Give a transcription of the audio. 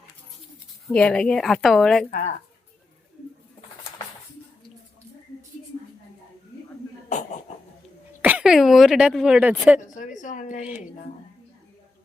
गेला गेला आता ओळख. मुरडत मुरडत.